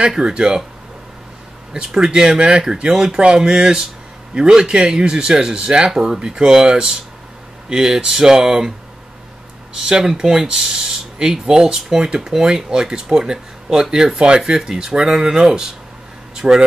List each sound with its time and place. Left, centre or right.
0.0 s speech: centre
1.7 s speech: centre
9.8 s speech: centre